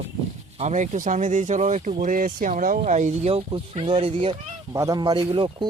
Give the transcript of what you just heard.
আমরা একটু সামনে দিয়ে চলো, একটু ঘুরে এসেছি আমরাও। আর এদিকেও খুব সুন্দর, এদিকে বাদাম বাড়িগুলো খুব।